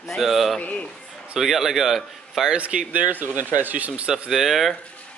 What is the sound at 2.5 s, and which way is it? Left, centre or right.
Speech, right.